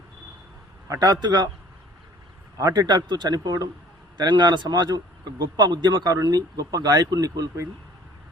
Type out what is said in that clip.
హఠాత్తుగా హార్ట్అటాక్తో చనిపోవడం తెలంగాణ సమాజం ఒక గొప్ప ఉద్యమకారుణ్ణి, గొప్ప గాయకుణ్ణి కోల్పోయింది.